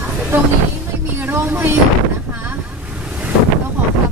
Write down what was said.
ตรงนี้ไม่มีร่มให้อยู่นะคะ เราขอความ